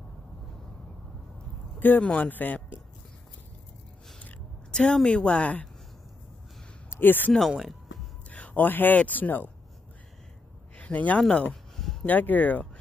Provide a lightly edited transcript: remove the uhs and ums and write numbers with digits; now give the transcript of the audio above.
Good morning, family. Tell me why it's snowing or had snow. Now, y'all know, that girl.